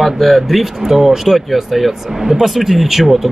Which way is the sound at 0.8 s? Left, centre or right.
Centre.